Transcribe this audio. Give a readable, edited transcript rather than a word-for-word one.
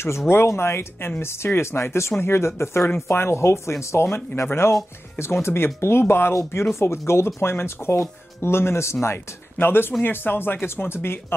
Was Royal Night and Mysterious Night. This one here, the third and final, hopefully, installment, you never know, is going to be a blue bottle, beautiful with gold appointments, called Luminous Night. Now this one here sounds like it's going to be